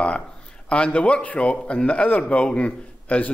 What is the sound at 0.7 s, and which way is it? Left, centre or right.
A man's voice, left.